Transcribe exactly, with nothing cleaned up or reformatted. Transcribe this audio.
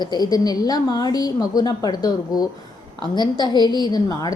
ಇದನ್ನೆಲ್ಲ ಮಾಡಿ ಮಗುನ ಪಡೆದವ್ರಿಗೂ ಹಂಗಂತ ಹೇಳಿ ಇದನ್ನು ಮಾಡಿ.